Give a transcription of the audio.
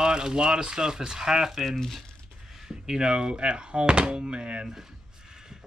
A lot of stuff has happened, you know, at home, and